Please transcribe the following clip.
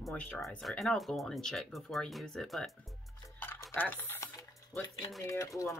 moisturizer. And I'll go on and check before I use it, but that's what's in there. Oh, I'm